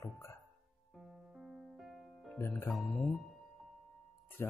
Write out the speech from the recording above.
Luka. Dan kamu tidak.